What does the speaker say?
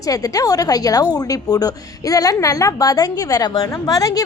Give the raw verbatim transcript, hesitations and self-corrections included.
சேர்த்துட்டு ஒரு கையளவு உள்ளி பூடு இதெல்லாம் நல்லா வதங்கி வர வேணும். வதங்கி.